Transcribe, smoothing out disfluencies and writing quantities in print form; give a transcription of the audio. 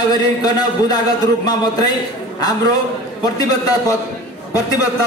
नगरिकन बुँदागत रूपमा मात्रै हाम्रो प्रतिबद्धता।